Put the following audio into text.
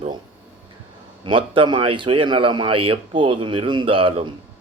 மொத்தமாய் சுயநலமாய் எப்போதும் இருந்தாலும்.